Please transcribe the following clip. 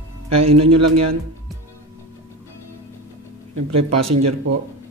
Kaya inon nyo lang yan. Siyempre, passenger po.